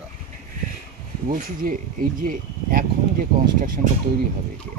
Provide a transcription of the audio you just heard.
বলছি যে এই যে এখন যে কনস্ট্রাকশনটা তৈরি হবে,